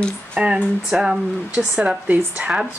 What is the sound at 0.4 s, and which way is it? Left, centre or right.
Speech, centre.